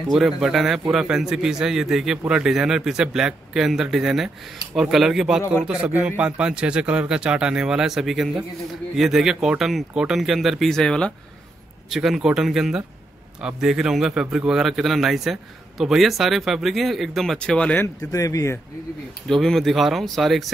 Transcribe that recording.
पूरे बटन है, पूरा फैंसी पीस है। ये देखिए पूरा डिजाइनर पीस है, ब्लैक के अंदर डिजाइन है। और कलर की बात करूँ तो सभी में 5-5 6-6 कलर का चार्ट आने वाला है सभी के अंदर। ये देखिए कॉटन के अंदर पीस है ये वाला, चिकन कॉटन के अंदर। आप देख रहे होंगे फैब्रिक वगैरह कितना नाइस है। तो भैया सारे फैब्रिक ही एकदम अच्छे वाले हैं जितने भी हैं, जो भी मैं दिखा रहा हूँ सारे एक से।